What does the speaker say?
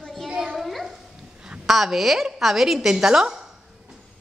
A ver, inténtalo.